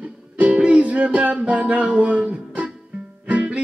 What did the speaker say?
Please remember now.